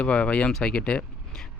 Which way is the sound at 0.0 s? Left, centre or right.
Left.